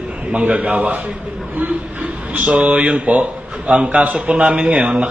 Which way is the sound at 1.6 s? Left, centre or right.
Right.